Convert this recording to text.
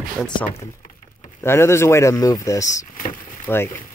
That's something. I know there's a way to move this. Like,